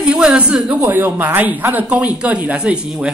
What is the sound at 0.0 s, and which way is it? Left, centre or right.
Speech, centre.